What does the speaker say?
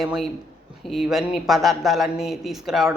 ఇవన్నీ పదార్థాలన్నీ తీసుకురావడం.